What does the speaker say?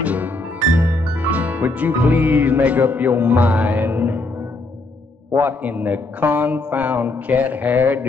Would you please make up your mind? What in the confound cat hair do